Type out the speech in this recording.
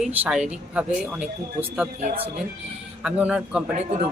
শারীরিকভাবে অনেক প্রস্তাব দিয়েছিলেন। আমি ওনার কোম্পানিতে 2